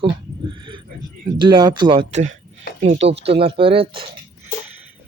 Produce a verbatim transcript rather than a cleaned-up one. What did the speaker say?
Для оплати. Ну, тобто наперед.